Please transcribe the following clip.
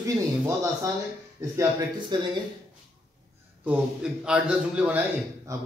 भी नहीं है, बहुत आसान है, इसकी आप प्रैक्टिस करेंगे तो एक 8-10 जुमले बनाएंगे आप।